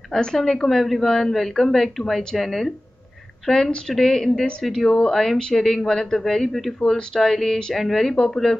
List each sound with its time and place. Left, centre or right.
0.1 s a woman's voice: centre
5.1 s a woman's voice: centre